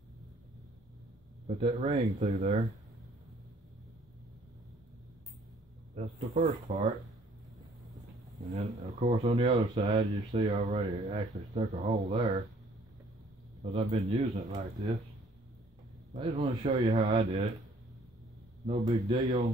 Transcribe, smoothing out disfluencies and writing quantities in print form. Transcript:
Put that ring through there. That's the first part. And then, of course, on the other side, you see I already actually stuck a hole there, because I've been using it like this. I just want to show you how I did it. No big deal.